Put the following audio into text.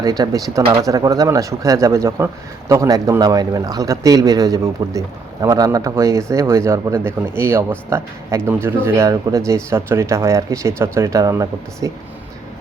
এটা বেশি তো নাড়াচাড়া করা যাবে না, শুকায় যাবে যখন, তখন একদম নামায় নেবেন, হালকা তেল বের হয়ে যাবে উপর দিয়ে। আমার রান্নাটা হয়ে গেছে। হয়ে যাওয়ার পরে দেখুন এই অবস্থা, একদম ঝুরি ঝুরি আর করে যে চচ্চড়িটা হয় আর কি, সেই চচ্চড়িটা রান্না করতেছি।